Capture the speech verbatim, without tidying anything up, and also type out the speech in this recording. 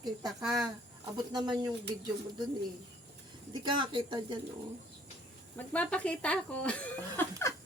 Kita ka. Abot naman yung video mo dun eh. Hindi ka nga kita dyan, oh. Magpapakita ako.